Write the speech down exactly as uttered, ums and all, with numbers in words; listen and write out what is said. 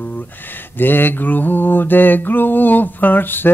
They grew, they grew.